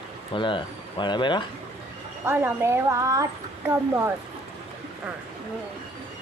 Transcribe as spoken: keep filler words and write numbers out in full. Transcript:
Mana? Warna merah? Warna merah gambar. Ah,